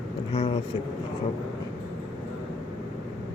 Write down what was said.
เป็น5กับ10นะครับ